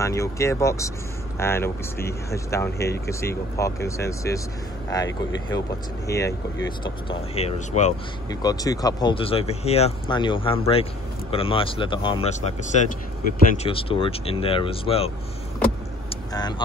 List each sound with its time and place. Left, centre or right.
0.0 s speech: centre
6.8 s speech: left
8.3 s speech: centre
16.3 s speech: centre